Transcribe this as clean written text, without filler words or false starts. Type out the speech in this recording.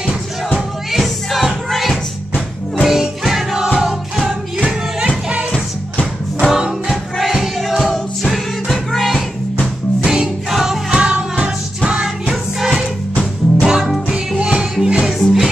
Angel is so great, we can all communicate from the cradle to the grave. Think of how much time you'll save. What we need is.